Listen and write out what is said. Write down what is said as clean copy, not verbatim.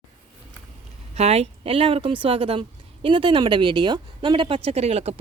Hi, എല്ലാവർക്കും സ്വാഗതം. ഇന്നത്തെ നമ്മുടെ വീഡിയോ നമ്മുടെ പച്ചക്കറികളൊക്കെ.